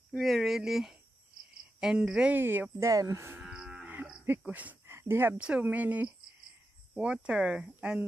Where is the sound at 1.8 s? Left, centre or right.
Centre.